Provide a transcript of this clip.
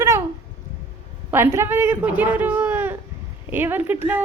పంతులమ్మ దగ్గర కూర్చున్నావు నువ్వు, ఏమనుకుంటున్నావు?